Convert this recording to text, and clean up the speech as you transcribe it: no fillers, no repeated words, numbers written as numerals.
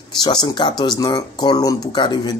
74 nan kòlonn pou 82.